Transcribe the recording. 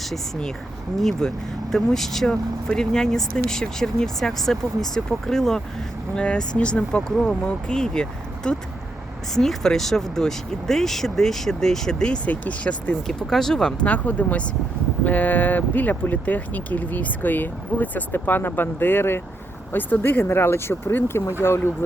Сніг, ніби, тому що в порівнянні з тим, що в Чернівцях все повністю покрило сніжним покровом, у Києві, тут сніг перейшов в дощ. І дещо, дещо, дещо, десь якісь частинки. Покажу вам. Знаходимось біля політехніки Львівської, вулиця Степана Бандери. Ось туди генерала Чупринки, моя улюблена.